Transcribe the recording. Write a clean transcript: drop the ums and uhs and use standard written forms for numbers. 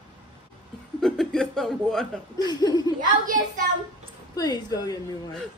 Get some water. Y'all get some. Please go get me one.